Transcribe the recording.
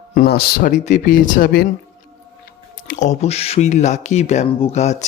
নার্সারিতে পেয়ে যাবেন। অবশ্যই লাকি ব্যাম্বু গাছ।